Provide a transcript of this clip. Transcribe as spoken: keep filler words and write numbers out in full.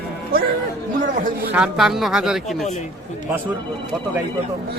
সাতান্ন হাজারে কিনেছে। বাছুর কত, গাই কত?